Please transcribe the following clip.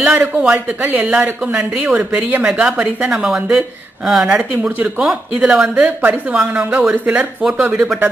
எல்லாருக்கும் வாழ்த்துக்கள், எல்லாருக்கும் நன்றி. ஒரு பெரிய மெகா பரிசை நம்ம வந்து நடத்தி முடிச்சிருக்கோம். இதுல வந்து பரிசு வாங்கினவங்க ஒரு சிலர் போட்டோ விடுபட்டதால்.